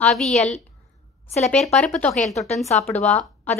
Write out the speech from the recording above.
அவியல், சில பேர் பருப்பு தொகையல் தொட்டுன்னு சாப்பிடுவா.